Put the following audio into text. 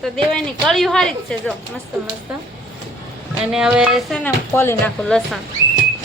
તો દેવાયની કળિયું સારી જ છે, જો મસ્ત મસ્ત. અને હવે છે ને ખોલી નાખું લસણ.